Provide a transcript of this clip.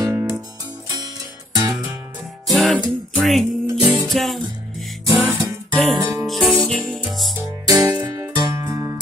Time can bring you down, time can bend your knees.